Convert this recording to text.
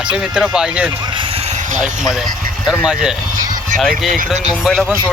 असे मित्र पाहिजेत लाईफमध्ये तर मजा आहे, कारण की इकडून मुंबईला पण सोड.